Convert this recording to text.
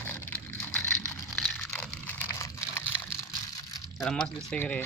त्याला मस्त दिसतंय का रे.